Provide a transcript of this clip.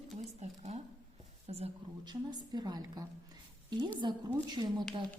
Ось така закручена спіралька. І закручуємо так.